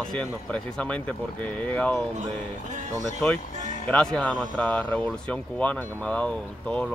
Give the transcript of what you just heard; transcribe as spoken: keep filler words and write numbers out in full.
Haciendo, precisamente porque he llegado donde, donde estoy, gracias a nuestra revolución cubana que me ha dado todos los